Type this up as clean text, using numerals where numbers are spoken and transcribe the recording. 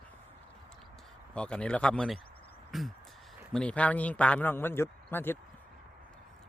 พอกันนี้แล้วครับมื้อนี้ มื้อนี้พามายิงปลาพี่น้องมันหยุดวันอาทิตย์